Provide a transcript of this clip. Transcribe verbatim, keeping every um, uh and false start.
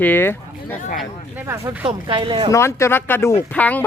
ในบ้านเขาต้มไก่แล้ว นอนจนว่ากระดูกพัง